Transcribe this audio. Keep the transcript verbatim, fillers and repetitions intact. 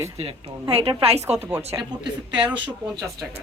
একটা ওড়না। হ্যাঁ, এটার প্রাইস কত পড়ছে? এটা পড়তেছে তেরোশো পঞ্চাশ টাকা।